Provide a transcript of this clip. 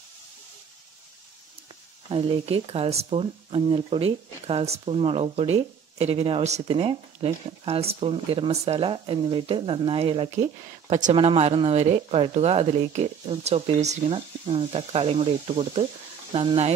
അതിലേക്ക് 1/4 സ്പൂൺ മഞ്ഞൾപ്പൊടി, 1/4 സ്പൂൺ മുളക് പൊടി, എരിവിനാവശ്യത്തിന് 1/4 സ്പൂൺ ഗരം മസാല എന്നിവയിട്ട് നന്നായി ഇളക്കി പച്ചമണം മാറുന്നവരെ വഴറ്റുക. അതിലേക്ക് ചോപ്പ് ചെയ്ത് വെച്ചിരിക്കുന്ന തക്കാളിയും കൂടി ഇട്ട് കൊടുത്ത് നന്നായി.